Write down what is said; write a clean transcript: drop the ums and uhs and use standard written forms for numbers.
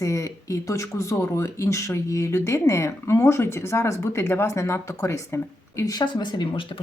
І точку зору іншої людини можуть зараз бути для вас не надто корисними. І зараз ви самі можете.